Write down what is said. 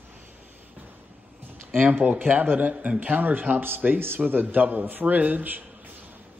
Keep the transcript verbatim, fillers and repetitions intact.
Ample cabinet and countertop space with a double fridge.